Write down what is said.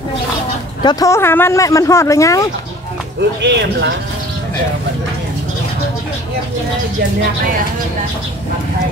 จะโทรหามันไหม มันฮอดหรือยัง เอ็มละ